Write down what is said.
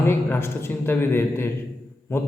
আধুনিক রাষ্ট্রচিন্তাবিদদের।